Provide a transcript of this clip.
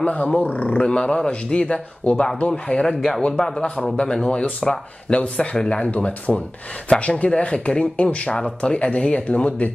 مر مرارة شديدة، وبعضهم هيرجع، والبعض الآخر ربما ان هو يسرع لو السحر اللي عنده مدفون. فعشان كده يا أخي الكريم امشي على الطريقة دهيت لمدة.